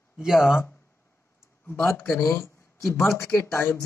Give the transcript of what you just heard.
या बात करें कि बर्थ के टाइम।